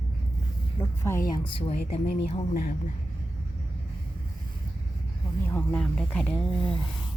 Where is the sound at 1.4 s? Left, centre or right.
Left.